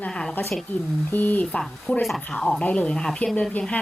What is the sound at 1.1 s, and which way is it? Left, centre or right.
A woman's voice, left.